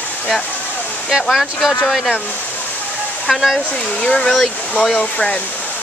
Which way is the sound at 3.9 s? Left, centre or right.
Centre.